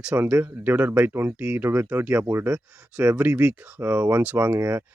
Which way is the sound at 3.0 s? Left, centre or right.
Right.